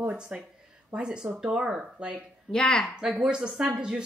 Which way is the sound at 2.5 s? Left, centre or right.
Centre.